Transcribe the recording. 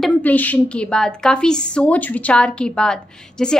Contemplation के बाद, काफ़ी सोच विचार के बाद, जैसे।